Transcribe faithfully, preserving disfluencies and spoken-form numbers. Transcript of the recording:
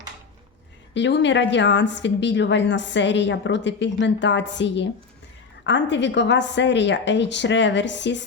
Lumi Radiance – відбілювальна серія проти пігментації. Антивікова серія Age Reversist.